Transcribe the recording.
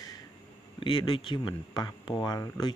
វាដូចជាមិនប៉ះពាល់ដូច។